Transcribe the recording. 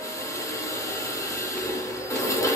(no speech)